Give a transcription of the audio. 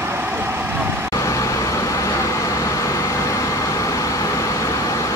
(no speech)